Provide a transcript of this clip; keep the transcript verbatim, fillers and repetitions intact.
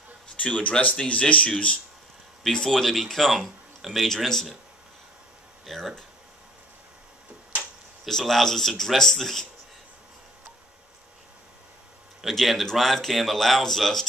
To address these issues before they become a major incident. Eric? This allows us to address the... Again, the DriveCam allows us